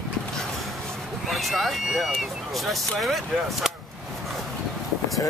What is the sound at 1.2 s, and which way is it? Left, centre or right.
Speech, centre.